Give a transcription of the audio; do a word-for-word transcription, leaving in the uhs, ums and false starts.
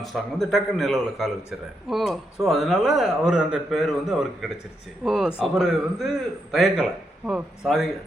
Armstrong வந்து டக்குன்னு நிலவில் கால் வச்சிடுறாரு. ஓ. ஸோ அதனால அவர் அந்த பேர் வந்து அவருக்கு கிடைச்சிருச்சு. ஓ. அவர் வந்து தயக்கலை. ஓ. சாதி.